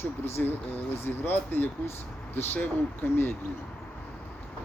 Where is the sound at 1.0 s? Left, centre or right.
Left.